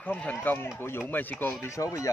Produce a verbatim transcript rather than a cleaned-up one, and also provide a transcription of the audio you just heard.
Không thành công của Vũ Mexico, tỷ số bây giờ.